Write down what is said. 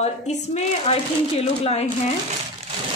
और इसमें I think ये लोग लाए हैं।